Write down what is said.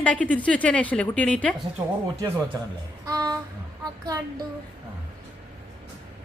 ഉണ്ടാക്കി തിരിച്ചു വെച്ചതിന് ശേഷല്ലേ കുട്ടി എണീറ്റ്? പക്ഷെ ചോറ് ഊറ്റിയ സുവച്ചനല്ലേ? ആ, കണ്ടു. ആ.